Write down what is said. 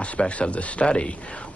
Aspects of the study.